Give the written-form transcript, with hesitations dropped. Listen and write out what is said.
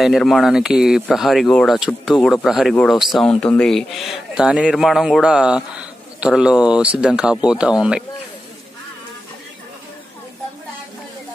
నిర్మాణానికి ప్రహరీ గోడ చుట్టూ కూడా ప్రహరీ గోడ వస్తూ ఉంటుంది. దాని నిర్మాణం కూడా త్వరలో సిద్ధం కాబోతా ఉంది.